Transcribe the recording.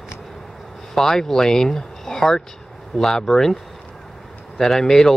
5-lane heart labyrinth that I made a